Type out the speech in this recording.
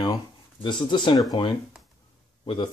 This is the center point with a